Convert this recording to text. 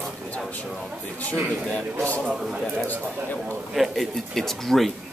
Surely that has to help. It's great.